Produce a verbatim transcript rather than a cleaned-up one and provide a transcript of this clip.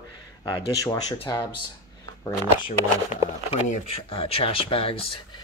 Uh, dishwasher tabs. We're gonna make sure we have uh, plenty of tr uh, trash bags.